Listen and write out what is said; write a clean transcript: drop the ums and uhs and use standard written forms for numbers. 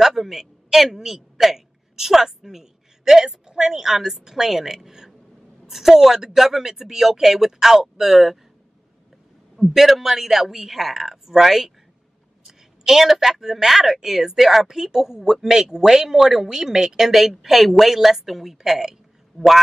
Government anything. Trust me. There is plenty on this planet for the government to be okay without the bit of money that we have, right? And the fact of the matter is, there are people who would make way more than we make, and they pay way less than we pay. Why?